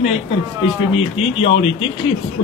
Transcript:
Ist für mich die ideale Dicke.